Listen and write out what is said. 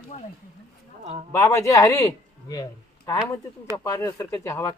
बाबा जे हरी, काय म्हणते तुमच्या पारनेर सर्कलची हवा?